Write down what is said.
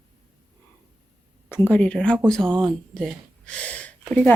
분갈이를 하고선 이제 뿌리가